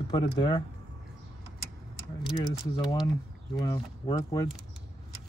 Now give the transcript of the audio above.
Put it there. Right here, this is the one you want to work with.